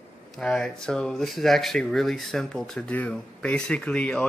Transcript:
Alright, so this is actually really simple to do. Basically, all